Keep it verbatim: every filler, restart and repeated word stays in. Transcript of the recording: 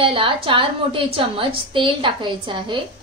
आपल्याला चार मोठे चम्मच तेल टाकायचं आहे.